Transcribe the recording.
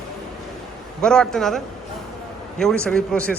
बरं वाटतं ना आता एवढी सगळी प्रोसेस?